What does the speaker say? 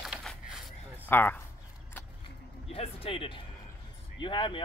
Ah. You hesitated. You had me.